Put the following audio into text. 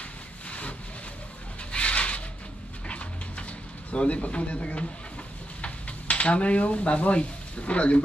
So, lipat mo dito ganun. Tama yung baboy. Ito na, yung